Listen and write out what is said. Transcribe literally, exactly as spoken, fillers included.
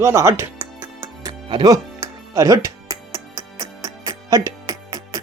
ना हट, अरे हो, अरे हट हट।